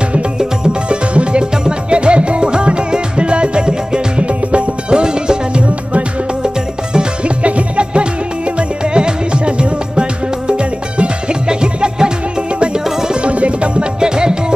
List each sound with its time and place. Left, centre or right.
0.4 s music: right
7.4 s music: right
13.1 s music: right